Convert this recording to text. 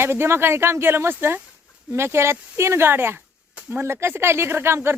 दिमागाने काम केलं मस्त. मी केल्या तीन गाड्या. म्हणलं कसं काय लेकरं काम करते.